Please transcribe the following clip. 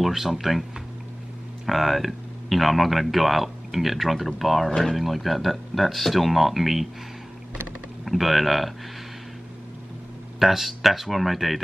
Or something. You know, I'm not gonna go out and get drunk at a bar or anything like that. That's still not me. But that's where my day